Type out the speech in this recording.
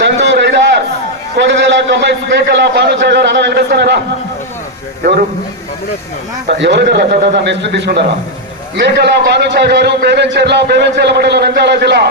చందు రైడార్ కొణిదెల కమైస్ మేకల భానుజ గారు అన్న వెంకటేశ్వరరా. ఎవరు ఎవరు నెక్స్ట్ తీసుకుంటారా? మేకల భానుజ గారు, బేతంచెర్ల మండలం, నంద్యాల జిల్లా.